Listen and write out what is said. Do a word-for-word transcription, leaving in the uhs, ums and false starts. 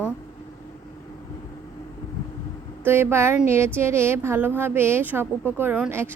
তো এবার নেড়েচেড়ে ভালোভাবে সব উপকরণ একসাথে।